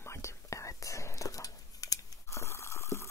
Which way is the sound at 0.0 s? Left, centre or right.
Left.